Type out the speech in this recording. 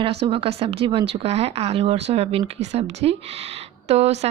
मेरा सुबह का सब्जी बन चुका है, आलू और सोयाबीन की सब्जी। तो।